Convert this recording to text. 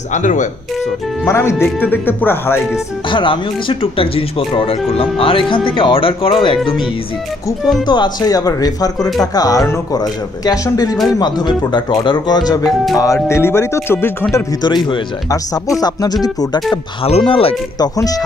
Underwear, sorry, মানে আমি দেখতে দেখতে পুরো হারাই গেছি। আর আমিও কিছু টুকটাক জিনিসপত্র অর্ডার করলাম। আর এখান থেকে অর্ডার করাও একদমই ইজি, কুপন তো আছেই, আবার রেফার করে টাকা আর্নও করা যাবে, ক্যাশ অন ডেলিভারির মাধ্যমে প্রোডাক্ট অর্ডারও করা যাবে, আর ডেলিভারি তো 24 ঘন্টার ভিতরেই হয়ে যায়। আর সাপোজ আপনার যদি প্রোডাক্টটা ভালো না লাগে তখন